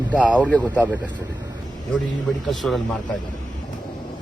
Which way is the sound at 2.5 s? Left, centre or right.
Centre.